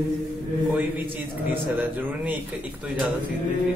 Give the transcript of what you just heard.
کوئی وی چیز خرید سکدا، ضروری نہیں اک اک توں ہی زیادہ چیز وی خرید۔